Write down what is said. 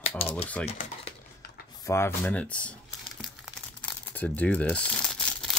Oh, it looks like 5 minutes to do this.